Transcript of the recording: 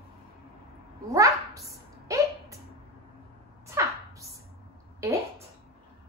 Wraps it, taps it.